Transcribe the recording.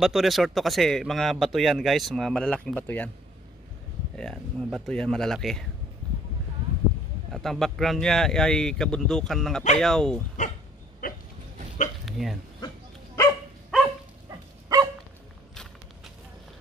Bato Resort to kasi mga bato yan guys, mga malalaking bato yan. Ayan, mga bato yan, malalaki. At ang background niya ay kabundukan ng Apayao. Ayan.